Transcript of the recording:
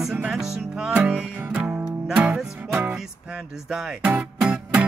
A mansion party. Now let's watch these pandas die.